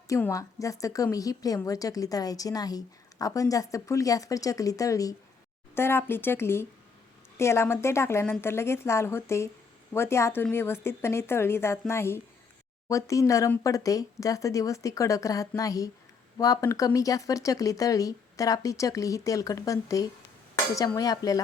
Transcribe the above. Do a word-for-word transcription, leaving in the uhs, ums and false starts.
किंवा जास्त कमीही फ्लेमवर चकली तळायची नाही. आपण जास्त फुल गॅसवर चकली तळली तर आपली चकली तेलामध्ये टाकल्यानंतर लगेच लाल होते व ती आतून व्यवस्थितपणे तळली जात नाही व ती नरम पडते, जास्त दिवस ती कडक राहत नाही. व आपण कमी गॅसवर चकली तळली तर आपली चकली ही तेलकट बनते. त्याच्यामुळे आपल्याला.